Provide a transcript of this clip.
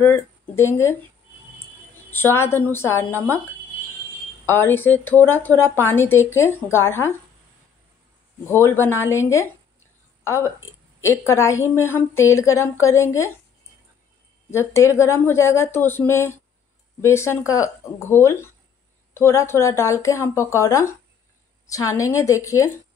देंगे, स्वाद अनुसार नमक, और इसे थोड़ा थोड़ा पानी देके गाढ़ा घोल बना लेंगे। अब एक कढ़ाई में हम तेल गरम करेंगे। जब तेल गरम हो जाएगा तो उसमें बेसन का घोल थोड़ा थोड़ा डाल के हम पकौड़ा छानेंगे। देखिए।